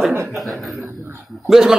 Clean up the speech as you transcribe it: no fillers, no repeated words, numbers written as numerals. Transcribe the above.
Wis.